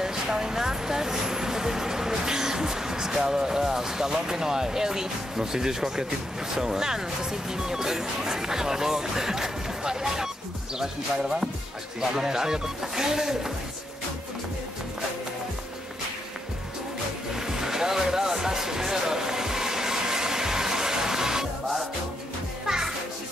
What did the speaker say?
Escala em nata, fazemos aqui uma Scaloppine não é? É ali. Não sentes qualquer tipo de pressão, é? Não, não estou sentindo nenhuma. Tá louco. Já vais começar a gravar? Acho que sim. Vá, Maria, chega. Grava, grava, está a chover. Pato.